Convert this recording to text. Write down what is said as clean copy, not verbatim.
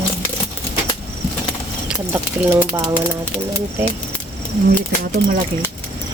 Kadakil ng banga natin, ante. Yung litrato malaki.